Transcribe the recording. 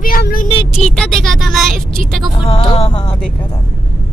अभी हम लोग ने चीता देखा था ना, इस चीता का फोटो। हाँ, देखा था।